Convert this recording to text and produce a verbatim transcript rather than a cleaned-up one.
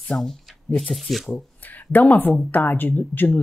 Nesse ciclo. Dá uma vontade de nos